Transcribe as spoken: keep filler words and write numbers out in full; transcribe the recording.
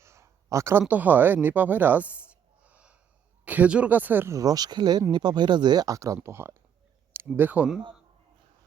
আক্রান্ত হয় Nipah virus. খেজুর গাছের রস খেলে নিপা ভাইরাসে আক্রান্ত হয়। দেখুন।